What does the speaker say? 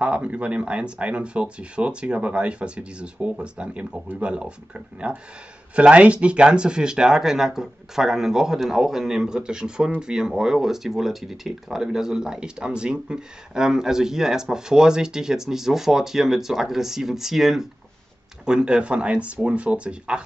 Haben über dem 1,4140er Bereich, was hier dieses Hoch ist, dann eben auch rüberlaufen können. Ja. Vielleicht nicht ganz so viel stärker in der vergangenen Woche, denn auch in dem britischen Pfund wie im Euro ist die Volatilität gerade wieder so leicht am Sinken. Also hier erstmal vorsichtig, jetzt nicht sofort hier mit so aggressiven Zielen und von 1,4280.